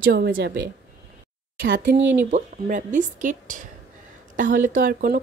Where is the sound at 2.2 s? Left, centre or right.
Right.